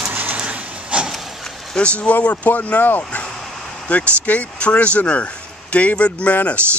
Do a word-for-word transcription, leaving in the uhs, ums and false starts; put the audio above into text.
This is what we're putting out. The escaped prisoner, David Menace.